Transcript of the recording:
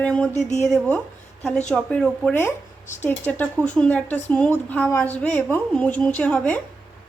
এর মধ্যে দিয়ে দেব, তাহলে চপের ওপরে টেক্সচারটা খুব সুন্দর একটা স্মুথ ভাব আসবে এবং মুচমুচে হবে।